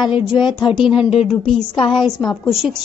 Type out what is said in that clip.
Palette जो है 1300 rupees का है। इसमें आपको 6